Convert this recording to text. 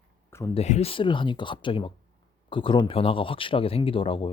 그런데 헬스를 하니까 갑자기 막 그런 변화가 확실하게 생기더라고요.